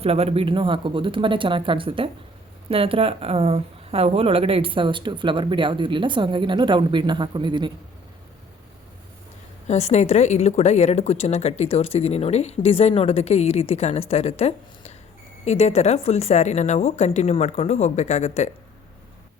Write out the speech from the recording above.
Flower ಬೀಡನ್ನು ಹಾಕೋಬೋದು, ತುಂಬಾ ಚೆನ್ನಾಗಿ ಕಾಣಿಸುತ್ತೆ. ನನ್ನ ಹತ್ರ ಆ ಹೋಲ್ ಒಳಗಡೆ ಇಡ್ಸೋವಷ್ಟು ಫ್ಲವರ್ ಬೀಡ್ ಯಾವುದೂ ಇರಲಿಲ್ಲ. ಸೊ ಹಾಗಾಗಿ ನಾನು ರೌಂಡ್ ಬೀಡನ್ನ ಹಾಕ್ಕೊಂಡಿದ್ದೀನಿ. ಸ್ನೇಹಿತರೆ, ಇಲ್ಲೂ ಕೂಡ ಎರಡು ಕುಚ್ಚನ್ನು ಕಟ್ಟಿ ತೋರಿಸಿದ್ದೀನಿ ನೋಡಿ. ಡಿಸೈನ್ ನೋಡೋದಕ್ಕೆ ಈ ರೀತಿ ಕಾಣಿಸ್ತಾ ಇರುತ್ತೆ. ಇದೇ ಥರ ಫುಲ್ ಸ್ಯಾರಿನ ನಾವು ಕಂಟಿನ್ಯೂ ಮಾಡಿಕೊಂಡು ಹೋಗಬೇಕಾಗತ್ತೆ.